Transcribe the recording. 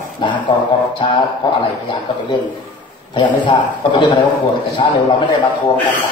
นะก็ช้าเพราะอะไรพยานก็เป็นเรื่อง พยานไม่ทราบก็เป็นเรื่องอะไรครอบครัวแต่ช้าเร็วเราไม่ได้มาทวงกัน